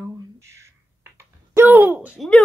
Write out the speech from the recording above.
No! No!